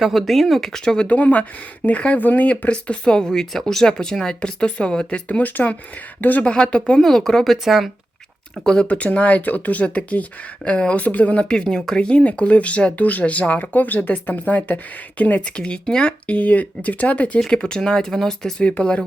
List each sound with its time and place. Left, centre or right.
0.0 s speech: centre
1.0 s speech: left
5.4 s speech: left
6.4 s speech: centre
7.0 s speech: centre
7.5 s speech: centre
8.6 s speech: centre
8.9 s speech: left
11.4 s speech: centre
17.4 s speech: centre